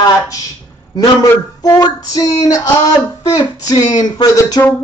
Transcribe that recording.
Patch number 14 of 15 for the